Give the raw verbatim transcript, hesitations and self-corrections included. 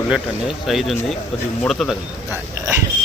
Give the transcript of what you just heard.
Bullet అండి, size ఉంది, కొద్దిగా ముడత తగిలింది.